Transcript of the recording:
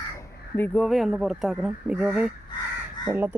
വിഗോവയെ ഒന്ന് പുറത്താക്കണം. വിഗോവെ വെള്ളത്തിൽ.